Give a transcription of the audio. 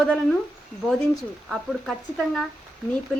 బోధలను బోధించు. అప్పుడు ఖచ్చితంగా నీ పిల్లలు.